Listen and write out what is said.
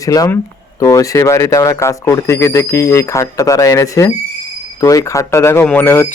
ছিলাম। তো সে বাড়িতে আমরা কাজ করতে গিয়ে দেখি এই খাটটা তারা এনেছে। তো এই খাটটা দেখো মনে হচ্ছে।